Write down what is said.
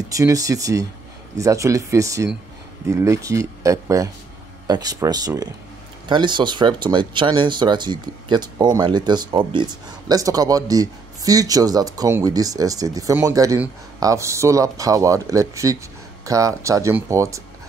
Tunu City is actually facing the Lekki Epe Expressway. Kindly subscribe to my channel so that you get all my latest updates. Let's talk about the features that come with this estate. The Fairmont Garden have solar powered electric car charging port.